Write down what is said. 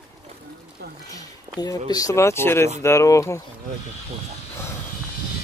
Я пішла через дорогу.